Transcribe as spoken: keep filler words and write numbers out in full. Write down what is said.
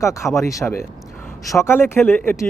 খাবার হিসাবে। সকালে খেলে এটি।